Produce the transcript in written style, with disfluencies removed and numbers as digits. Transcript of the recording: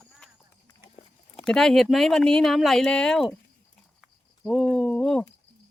จะได้เห็ดไหมวันนี้น้ำไหลแล้ว โอ้โห